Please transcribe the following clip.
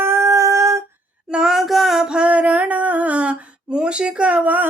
Nagabharana Mushika.